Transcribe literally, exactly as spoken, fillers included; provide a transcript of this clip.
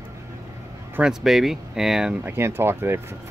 Prince Baby, and I can't talk today for,